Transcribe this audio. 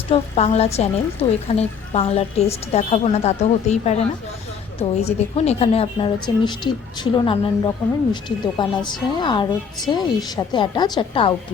Of Bangla channel, তো এখানে Bangla test দেখাবো না তা তো হতেই পারে না। তো এই যে দেখুন, এখানে আপনার হচ্ছে মিষ্টি ছিল, নানান রকমের মিষ্টির দোকান আছে, আর হচ্ছে এর সাথে অ্যাটাচ একটা আউটলেট।